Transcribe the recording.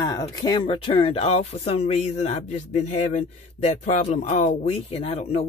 My camera turned off for some reason. I've just been having that problem all week, and I don't know.